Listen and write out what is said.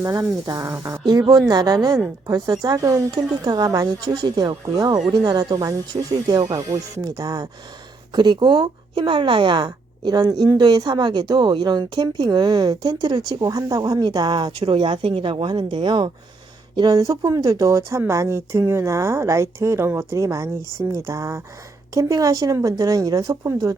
합니다. 일본 나라는 벌써 작은 캠핑카가 많이 출시되었고요. 우리나라도 많이 출시되어 가고 있습니다. 그리고 히말라야 이런 인도의 사막에도 이런 캠핑을 텐트를 치고 한다고 합니다. 주로 야생이라고 하는데요. 이런 소품들도 참 많이 등유나 라이트 이런 것들이 많이 있습니다. 캠핑 하시는 분들은 이런 소품도